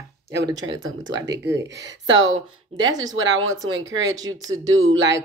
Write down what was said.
That what the trainer told me to. I did good. So that's just what I want to encourage you to do. Like,